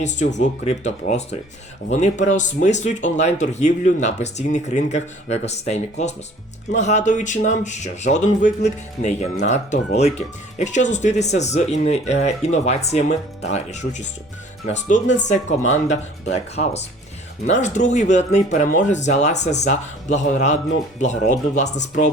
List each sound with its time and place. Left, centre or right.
0.0 s speech: left